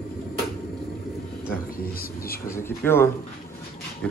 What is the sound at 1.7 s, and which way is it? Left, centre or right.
Speech, left.